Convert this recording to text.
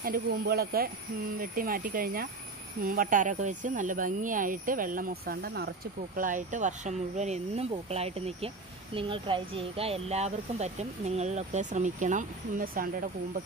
അതിന്റെ കൂമ്പുകളൊക്കെ വെട്ടി മാറ്റിക്കഴിഞ്ഞാൽ വട്ടാരമൊക്കെ വെച്ച് നല്ല ഭംഗിയായിട്ട് വെള്ള മൊസാണ്ട നിറച്ച് പൂക്കളായിട്ട് വർഷം മുഴുവൻ എന്നും പൂക്കളായിട്ട് നിൽക്കും. നിങ്ങൾ ട്രൈ ചെയ്യുക, എല്ലാവർക്കും പറ്റും. നിങ്ങളിലൊക്കെ ശ്രമിക്കണം. മൊസാണ്ടയുടെ കൂമ്പൊക്കെ.